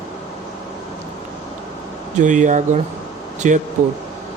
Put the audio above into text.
જોઈએ આગળ જેતપુર.